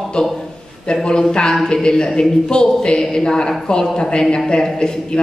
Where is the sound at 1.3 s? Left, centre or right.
Centre.